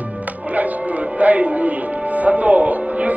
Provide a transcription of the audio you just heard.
同じく第2位佐藤。